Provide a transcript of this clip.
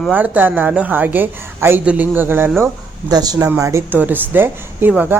ಮಾಡ್ತಾ ನಾನು ಹಾಗೆ 5 ಲಿಂಗಗಳನ್ನು ದರ್ಶನ ಮಾಡಿ ತೋರಿಸಿದೆ. ಇವಾಗ.